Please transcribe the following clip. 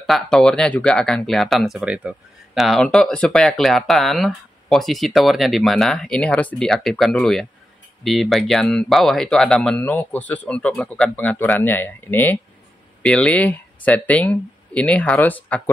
Letak towernya juga akan kelihatan seperti itu. Nah, untuk supaya kelihatan posisi towernya di mana, ini harus diaktifkan dulu ya. Di bagian bawah itu ada menu khusus untuk melakukan pengaturannya ya. Ini pilih setting, ini harus akurat.